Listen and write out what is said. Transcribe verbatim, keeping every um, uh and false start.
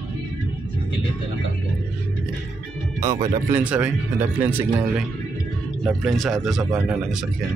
Delete na lang ka ko. Oh, padaplin sa eh. Padaplin signal eh. Padaplin sa ato sa paano ng sakyan.